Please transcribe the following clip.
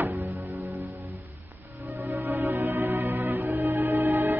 (no speech)